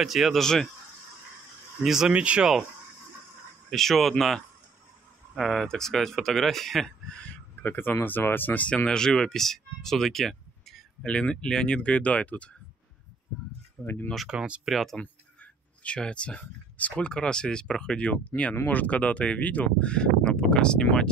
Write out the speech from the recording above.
Я даже не замечал. Еще одна, так сказать, фотография. Как это называется? Настенная живопись в Судаке. Леонид Гайдай тут. Немножко он спрятан, получается. Сколько раз я здесь проходил? Не, ну может когда-то и видел, но пока снимать.